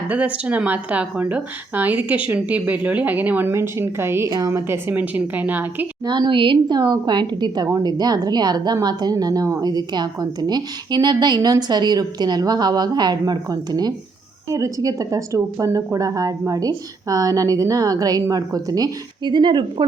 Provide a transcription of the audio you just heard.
ಅರ್ಧದಷ್ಟನ್ನು ಮಾತ್ರ ಹಾಕ್ಕೊಂಡು ಇದಕ್ಕೆ ಶುಂಠಿ, ಬೆಳ್ಳುಳ್ಳಿ, ಹಾಗೆಯೇ ಒಣಮೆಣ್ಸಿನ್ಕಾಯಿ ಮತ್ತು ಹಸಿಮೆಣ್ಸಿನ್ಕಾಯಿನ ಹಾಕಿ, ನಾನು ಏನು ಕ್ವಾಂಟಿಟಿ ತೊಗೊಂಡಿದ್ದೆ ಅದರಲ್ಲಿ ಅರ್ಧ ಮಾತ್ರ ನಾನು ಇದಕ್ಕೆ ಹಾಕ್ಕೊತೀನಿ. ಇನ್ನರ್ಧ ಇನ್ನೊಂದು ಸರಿ ರುಬ್ತೀನಲ್ವ, ಆವಾಗ ಆ್ಯಡ್ ಮಾಡ್ಕೊತೀನಿ. ರುಚಿಗೆ ತಕ್ಕಷ್ಟು ಉಪ್ಪನ್ನು ಕೂಡ ಆ್ಯಡ್ ಮಾಡಿ ನಾನು ಇದನ್ನು ಗ್ರೈಂಡ್ ಮಾಡ್ಕೊತೀನಿ. ಇದನ್ನು ರುಬ್ಕೊಳ್ಳೋ.